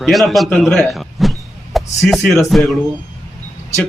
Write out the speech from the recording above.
ಏನಪ್ಪ ಅಂತಂದರೆ, CC ರಸ್ತೆಗಳು, ಚೆಕ್.